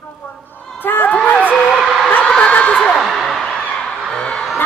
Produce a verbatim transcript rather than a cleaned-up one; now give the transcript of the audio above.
자, 동원 씨 마이크 받아주세요.